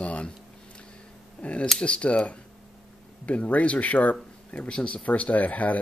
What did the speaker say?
On. And it's just been razor sharp ever since the first day I've had it.